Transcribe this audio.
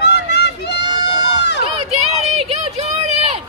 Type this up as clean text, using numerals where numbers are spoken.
Go, Danny! Go, Jordan!